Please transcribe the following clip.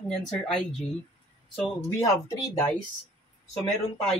Niyan, Sir IJ. So, we have three dice. So, meron tayo.